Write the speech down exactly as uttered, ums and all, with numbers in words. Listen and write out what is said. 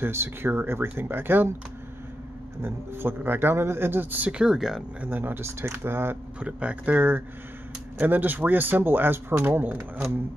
To secure everything back in, and then flip it back down, and, and it's secure again. And then I just take that, put it back there, and then just reassemble as per normal. Um,